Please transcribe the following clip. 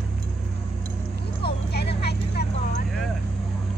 Cuối cùng chạy được hai chiếc Lambo. Yeah.